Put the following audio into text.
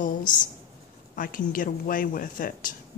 I can get away with it.